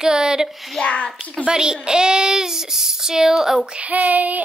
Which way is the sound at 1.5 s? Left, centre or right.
Centre.